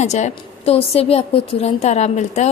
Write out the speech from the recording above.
जाए तो उससे भी आपको तुरंत आराम मिलता है।